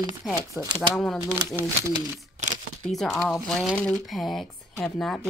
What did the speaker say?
These packs up because I don't want to lose any seeds. These are all brand new packs, have not been.